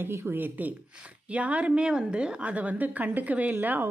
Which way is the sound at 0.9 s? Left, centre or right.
Right.